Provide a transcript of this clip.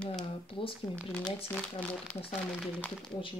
плоскими применять в своих работах. На самом деле тут очень